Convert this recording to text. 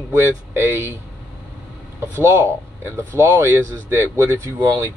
With a flaw, and the flaw is that what if you only